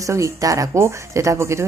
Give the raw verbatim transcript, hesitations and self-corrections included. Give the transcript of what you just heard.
있다라고 내다보기도.